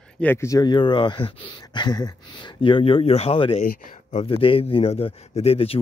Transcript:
Yeah, because your holiday of the day, you know, the day that you